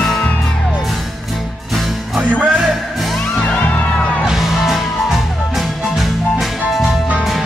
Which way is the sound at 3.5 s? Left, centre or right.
Left.